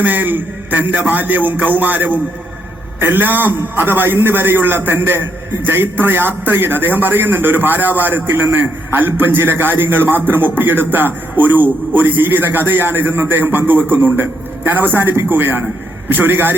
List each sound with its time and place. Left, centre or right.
0.0 s a man's voice: right